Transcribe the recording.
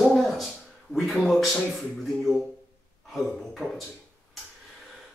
Long as we can work safely within your home or property.